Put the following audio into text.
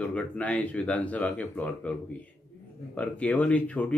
दुर्घटनाएं इस विधानसभा के फ्लोर पर हुई है, पर केवल इस छोटी।